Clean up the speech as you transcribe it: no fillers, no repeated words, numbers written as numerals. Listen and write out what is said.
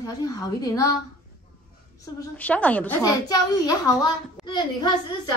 条件好一点呢，是不是？香港也不错。而且教育也好啊。对，你看是小。